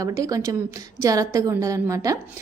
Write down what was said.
కాబట్టి కొంచెం జాగ్రత్తగా ఉండాలన్నమాట.